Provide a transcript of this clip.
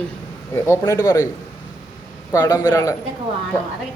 ഓപ്പണായിട്ട് പറയൂ, പാടാൻ വരാനുള്ള. ഇതൊക്കെ വേണോ? അതൊക്കെ.